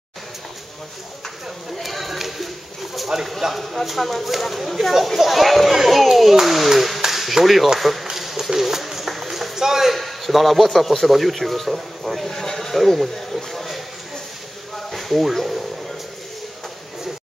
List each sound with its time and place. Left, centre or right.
1.8 s speech: centre
3.5 s a man's voice: centre
8.2 s a sound: centre
9.9 s a man's voice: centre
12.3 s speech: centre
12.7 s a man's voice: centre
14.9 s a sound: centre